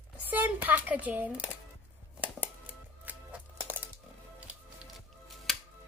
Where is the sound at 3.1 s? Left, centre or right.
Right.